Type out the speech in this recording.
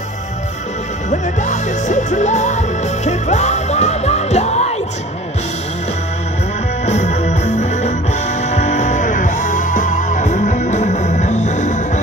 When the darkness takes a light, can't blind by the light.